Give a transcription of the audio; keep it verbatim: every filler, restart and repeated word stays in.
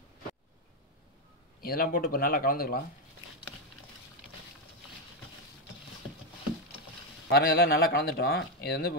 இதெல்லாம் போட்டு இப்போ நல்லா கலந்துக்கலாம். பாருங்கள், இதெல்லாம் நல்லா கலந்துட்டோம். இது வந்து.